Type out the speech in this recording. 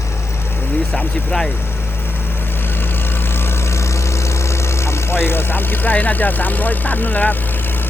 ตรงนี้ 30 ไร่ ทำอ้อยก็ 30 ไร่น่าจะ 300 ตันนั่นแหละครับ